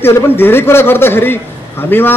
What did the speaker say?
व्यक्तिहरूले पनि धेरै कुरा गर्दाखेरि हामीमा।